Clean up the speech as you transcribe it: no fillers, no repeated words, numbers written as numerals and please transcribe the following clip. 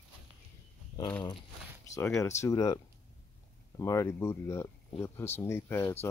So I got to suit up. I'm already booted up. I'm gonna put some knee pads